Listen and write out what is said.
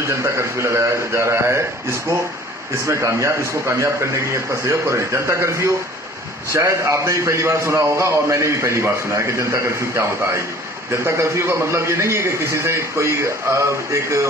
जनता curfew लगाया जा रहा है, इसको कामयाब करने के लिए अपना सहयोग करें। जनता कर्फ्यू शायद आपने भी पहली बार सुना होगा और मैंने भी पहली बार सुना है कि जनता कर्फ्यू क्या होता है। ये जनता कर्फ्यू का मतलब ये नहीं है कि किसी से कोई एक।